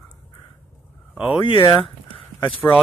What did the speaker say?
Oh yeah, that's for all.